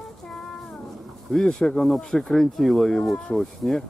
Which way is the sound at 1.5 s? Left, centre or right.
Centre.